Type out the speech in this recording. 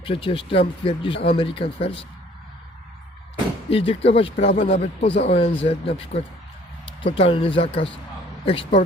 Przecież Trump twierdzi, że America First. I dyktować prawa nawet poza ONZ, na przykład totalny zakaz eksportu.